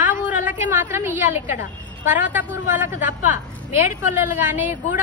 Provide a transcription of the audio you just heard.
ఊరళ్ళకే మాత్రం ఇయ్యాలి. ఇక్కడ పర్వతపూర్ వాళ్ళకు తప్ప మేడికొల్లలు కానీ గూడ.